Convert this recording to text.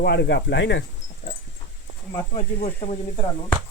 वाडगं आपलं आहे ना. महत्वाची गोष्ट म्हणजे मित्रांनो.